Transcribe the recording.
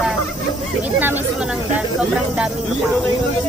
Gitna mismo ng daan, sobrang daming tao.